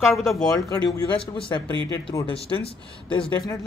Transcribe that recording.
Card with the World card, you guys could be separated through distance. There's definitely